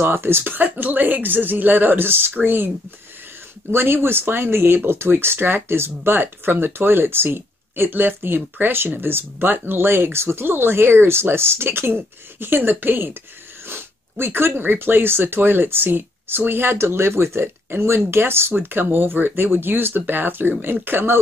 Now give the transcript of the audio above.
Off his butt and legs as he let out a scream. When he was finally able to extract his butt from the toilet seat, it left the impression of his butt and legs with little hairs left sticking in the paint. We couldn't replace the toilet seat, so we had to live with it. And when guests would come over, they would use the bathroom and come out.